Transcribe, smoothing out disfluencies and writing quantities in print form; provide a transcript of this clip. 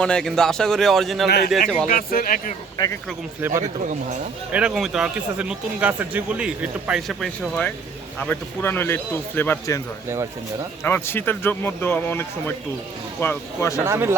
মনে, কিন্তু আশা করি অরিজিনালটাই দিয়েছে, ভালো। গাছের এক এক রকম ফ্লেভার এক রকম হয় না? এরকমই তো। আর কিছু আছে নতুন গাছের যেগুলি একটু পাইসে পাইসে হয়, আবার একটু পুরানো হলে একটু ফ্লেভার চেঞ্জ হয়। ফ্লেভার চেঞ্জ হয় না? আবার শীতের মধ্যেও আবার অনেক সময় একটু কুয়াশা। মানে আমি।